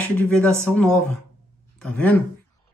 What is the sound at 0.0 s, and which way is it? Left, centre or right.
Speech, centre.